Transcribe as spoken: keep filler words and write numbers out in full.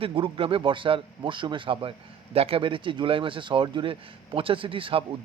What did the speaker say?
গুরুগ্রামে বর্ষার মরশুমে সাপ দেখা বেড়েছে। জুলাই মাসে শহর জুড়ে পঁচাশিটি সাপ।